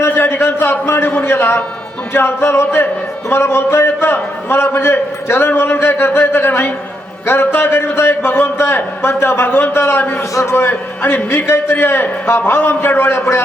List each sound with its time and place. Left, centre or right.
0.0 s a sound: left
2.1 s music: left
7.3 s a man's voice: left
10.3 s music: left